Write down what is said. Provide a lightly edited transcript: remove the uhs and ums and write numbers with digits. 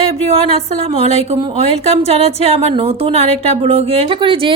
Everyone, আসসালামু আলাইকুম। Welcome জানাচ্ছি আমার নতুন আরেকটা ব্লগে। আশা করি যে